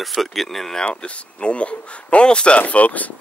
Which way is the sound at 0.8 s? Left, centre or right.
Left.